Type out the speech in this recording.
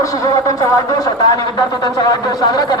वर्षी जेव्हा त्यांचा वाढदिवस होता आणि विद्यार्थी त्यांचा वाढदिवस साजरा करत.